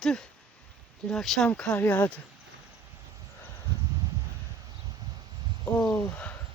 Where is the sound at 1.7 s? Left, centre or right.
Left.